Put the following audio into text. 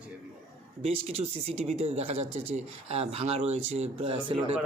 বেশ কিছু সিসিটিভিতে দেখা যাচ্ছে যে ভাঙা রয়েছে, সেলোটেপ।